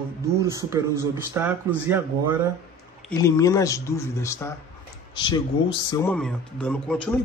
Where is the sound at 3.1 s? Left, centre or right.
Centre.